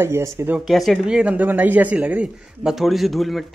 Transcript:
है इसकी। देखो कैसेट भी एकदम देखो नई जैसी लग रही, बस थोड़ी सी धूल मिट्टी।